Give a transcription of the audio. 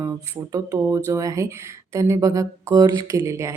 Photo तो जो आहे त्याने बघा कर्ल केलेले आहे.